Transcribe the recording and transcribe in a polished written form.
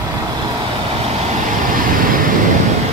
(no speech)